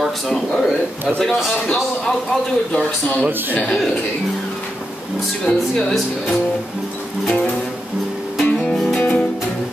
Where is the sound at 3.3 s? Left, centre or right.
Right.